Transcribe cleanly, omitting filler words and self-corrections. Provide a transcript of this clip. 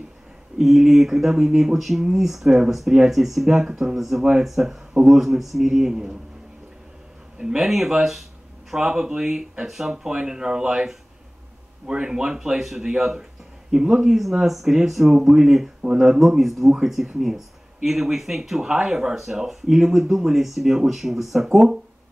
Или когда мы имеем очень низкое восприятие себя, которое называется ложным смирением. And many of us probably at some point in our life were in one place or the other. И многие из нас, скорее всего, были на одном из двух этих мест. Either we think too high of ourselves, Или мы думали о себе очень высоко,